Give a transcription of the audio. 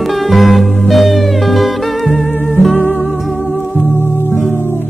(no speech)